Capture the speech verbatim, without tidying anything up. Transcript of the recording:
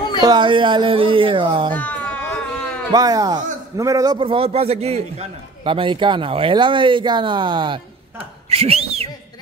Todavía le dije, va. Vaya, número dos, por favor, pase aquí. La mexicana. La mexicana. La mexicana.